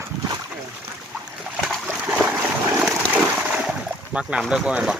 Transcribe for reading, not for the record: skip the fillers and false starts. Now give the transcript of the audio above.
มักน้ำเลิกว่าแม่นบ่